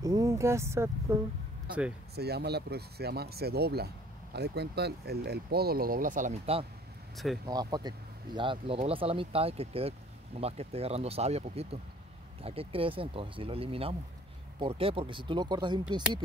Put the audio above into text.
Ingasato. Sí. Se llama, se dobla. Haz de cuenta, el podo lo doblas a la mitad. Sí. Nomás para que ya lo doblas a la mitad y que quede, nomás que esté agarrando savia poquito. Ya que crece, entonces sí lo eliminamos. ¿Por qué? Porque si tú lo cortas de un principio,